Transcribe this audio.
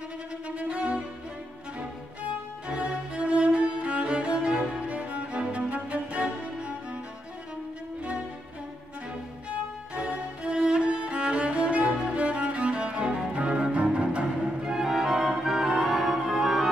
(no speech)